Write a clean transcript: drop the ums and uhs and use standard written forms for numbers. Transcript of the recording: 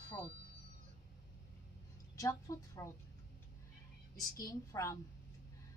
Fruit. Jackfruit fruit is came from.